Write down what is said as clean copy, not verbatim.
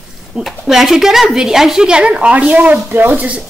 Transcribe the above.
Wait, I should get a video. I should get an audio of Bill just.